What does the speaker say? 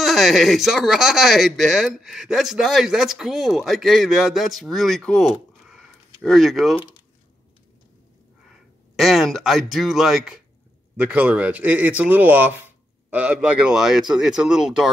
Nice. All right, man. That's nice. That's cool. Okay, man. That's really cool. There you go. And I do like the color match. It's a little off. I'm not gonna lie. It's a little dark.